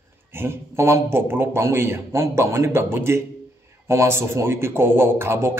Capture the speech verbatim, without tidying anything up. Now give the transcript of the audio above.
Wọ́n máa ń bọ̀ ọ̀pọ̀lọpọ̀ àwọn èèyàn, wọ́n ń bà wọ́n nígbàgbọ́ jẹ́. Wọ́n máa ń sọ fún wọn wípé kọ́ wá ọkà bọ́.